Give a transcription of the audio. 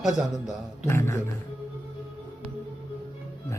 하지 않는다. 돈 문제로. 네.